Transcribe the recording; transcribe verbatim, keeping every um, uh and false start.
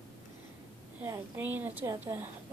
Yeah, green, it's got the